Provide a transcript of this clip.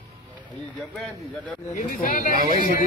నా వయసు.